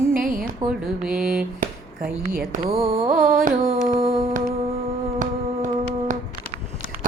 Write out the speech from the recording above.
ಎಣ್ಣೆಯ ಕೊಡುವೆ ಕೈಯ ತೋರೋ.